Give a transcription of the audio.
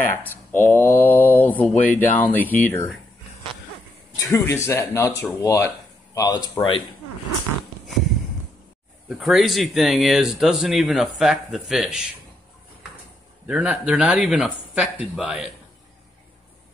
All the way down the heater. Dude, is that nuts or what? Wow, that's bright. The crazy thing is, it doesn't even affect the fish. They're not even affected by it.